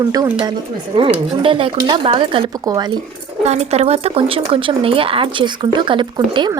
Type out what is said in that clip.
ఉండాలి. ఉండే లేకుండా బాగా కలుపుకోవాలి. దాని తర్వాత కొంచెం కొంచెం నెయ్యి యాడ్ చేసుకుంటూ కలుపుకుంటే.